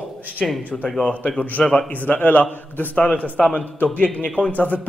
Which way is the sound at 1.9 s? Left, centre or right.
Left.